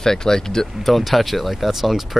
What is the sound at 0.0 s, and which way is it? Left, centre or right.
Speech, centre.